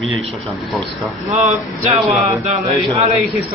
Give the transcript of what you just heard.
Mniej Krzesian Polska. No działa Dajecie radę, dajecie radę. dalej, ale ich jest.